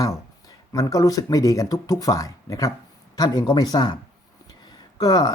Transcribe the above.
มันก็รู้สึกไม่ดีกันทุกฝ่ายนะครับ ท่านเองก็ไม่ทราบ ก็